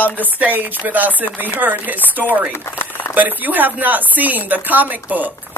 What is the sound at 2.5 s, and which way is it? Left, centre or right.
Crumpling, left.